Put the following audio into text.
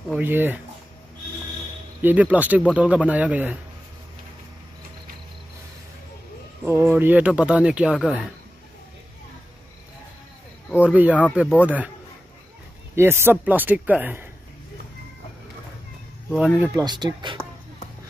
और ये भी प्लास्टिक बोतल का बनाया गया है। और ये तो पता नहीं क्या का है। और भी यहाँ पे बहुत है, ये सब प्लास्टिक का है। One भी प्लास्टिक।